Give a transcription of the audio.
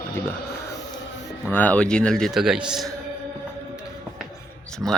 Di ba? Mga original dito, guys. Sa mga